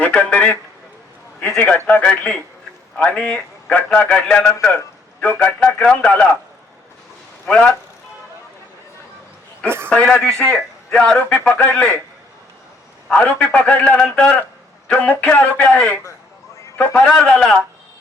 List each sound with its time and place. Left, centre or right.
0.0 s a man's voice: centre
7.4 s a man's voice: centre
9.6 s a man's voice: right
9.9 s a man's voice: centre
13.1 s a man's voice: centre